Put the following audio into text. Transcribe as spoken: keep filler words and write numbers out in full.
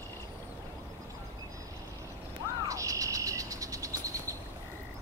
(no speech)